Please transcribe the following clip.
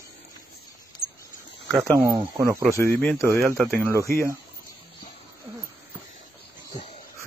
Acá estamos con los procedimientos de alta tecnología.